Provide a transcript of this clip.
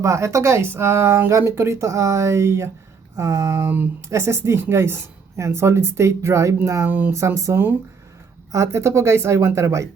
Ito guys, ang gamit ko rito ay SSD guys. Yan, solid state drive ng Samsung. At ito po guys ay 1 terabyte.